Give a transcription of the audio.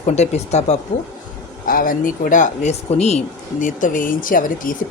కుంటే పిస్తా పప్పు అవన్నీ కూడా వేసుకుని నీటితో వేయించి అవన్నీ తీసి.